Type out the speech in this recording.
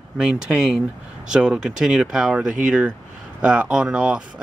maintain, so it'll continue to power the heater on and off.